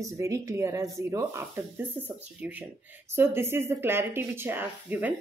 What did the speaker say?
Is very clear as 0 after this substitution. So this is the clarity which I have given.